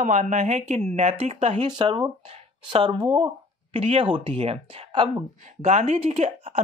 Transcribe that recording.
मानना है कि नैतिकता ही सर्वोप्रिय होती है। अब गांधी जी के।